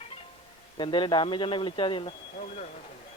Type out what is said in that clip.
എന്തെങ്കിലും ഡാമേജ് ഉണ്ടെങ്കിൽ വിളിച്ചാൽ മതിയല്ലോ.